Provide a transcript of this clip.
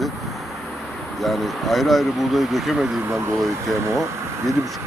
Yani ayrı ayrı buğdayı dökemediğinden dolayı TMO 7,5.